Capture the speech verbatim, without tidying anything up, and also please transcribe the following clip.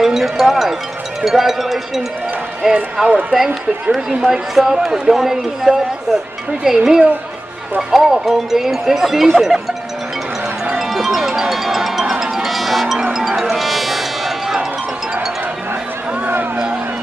Your prize. Congratulations and our thanks to Jersey Mike's Sub for donating subs to the pregame meal for all home games this season.